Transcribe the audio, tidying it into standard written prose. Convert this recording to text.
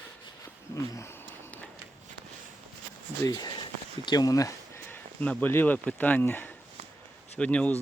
Да й таке у мене наболіле питання. Сьогодні.